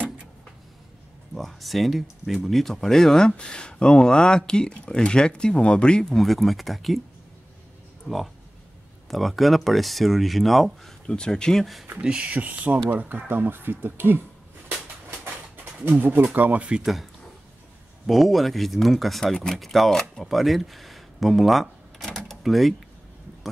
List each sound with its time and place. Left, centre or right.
1.3 s speech: centre
3.3 s speech: centre
6.2 s speech: centre
8.1 s speech: left
9.1 s speech: centre
11.1 s speech: centre
12.0 s speech: centre
12.3 s speech: right
16.0 s speech: right
16.3 s speech: right
16.8 s speech: centre